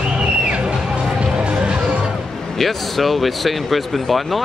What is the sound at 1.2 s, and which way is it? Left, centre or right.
Music, right.